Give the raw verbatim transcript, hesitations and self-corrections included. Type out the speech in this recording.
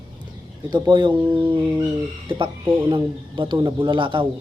Ito po yung tipak po ng bato na bulalakaw.